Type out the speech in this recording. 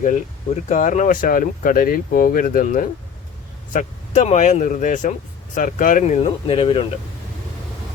ഒരു കാരണവശാലും കടലിൽ പോകരുതെന്ന് ശക്തമായ നിർദ്ദേശം സർക്കാരിൽ നിന്നും നിലവിലുണ്ട്.